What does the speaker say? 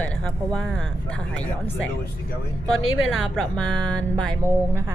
นะคะ เพราะว่าถ่ายย้อนแสง ตอนนี้เวลาประมาณบ่ายโมงนะคะ